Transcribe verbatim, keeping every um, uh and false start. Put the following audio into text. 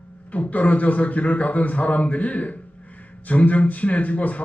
뚝 떨어져서 길을 가던 사람들이 점점 친해지고.